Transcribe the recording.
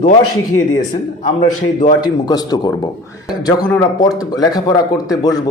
দোয়া শিখিয়ে দিয়েছেন, আমরা সেই দোয়াটি মুখস্থ করব। যখন আমরা লেখাপড়া করতে বসবো।